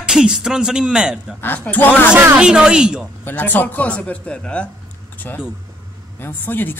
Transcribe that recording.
Chi stronzo di merda? Ah, tua madre. Borsellino io. Quella C'è zoccola. qualcosa per terra, eh? Cioè? Dove? È un foglio di